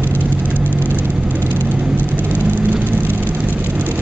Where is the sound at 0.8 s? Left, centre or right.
Left.